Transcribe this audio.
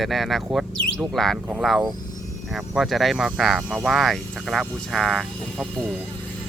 แต่ในอนาคตลูกหลานของเรา นะครับก็จะได้มากราบมาไหว้สักการะบูชาองค์พ่อปู่